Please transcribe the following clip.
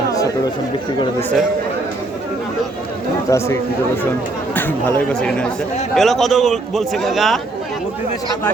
ছোট রসুন বিক্রি করে দিচ্ছে। তো আজকে কিন্তু রসুন ভালোই বেচা কেনা হয়েছে। এগুলো কত বলছে কাকা?